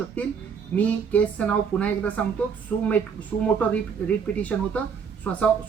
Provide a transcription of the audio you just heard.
शकतील. मी केसचं नाव पुन्हा एकदा सांगतो. Suo motu writ petition होतं.